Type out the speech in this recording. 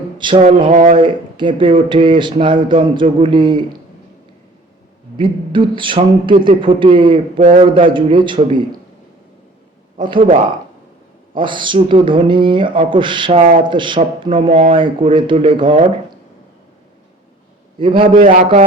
উচ্ছল হয়, কেঁপে ওঠে স্নায়ুতন্ত্রগুলি, বিদ্যুৎ সংকেতে ফোটে পর্দা জুড়ে ছবি, অথবা অশ্রুত ধ্বনি অকস্মাৎ স্বপ্নময় করে তোলে ঘর। এভাবে আকাশ।